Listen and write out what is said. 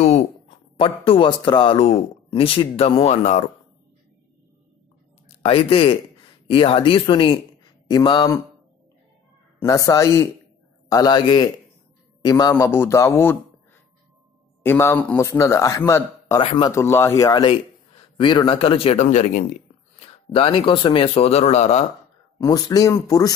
పట్టు వస్త్రాలు నిషిద్ధము అన్నారు. అయితే ఈ హదీసుని ఇమాం నసాయి, అలాగే ఇమాం అబూ దావూద్, ఇమాం ముస్నద్ అహ్మద్ రహ్మతుల్లాహి అలై వీరు నకలు చేయడం జరిగింది. దానికోసమే సోదరులారా, ముస్లిం పురుష